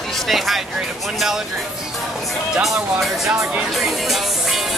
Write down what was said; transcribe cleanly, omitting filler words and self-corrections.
Stay hydrated, $1 drinks. Dollar water, dollar Gatorade, dollar.